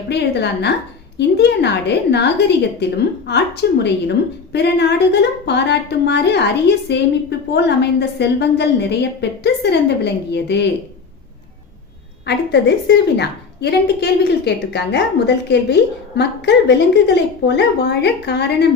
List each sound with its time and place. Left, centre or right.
0.1 s a woman's voice: left
12.2 s a woman's voice: left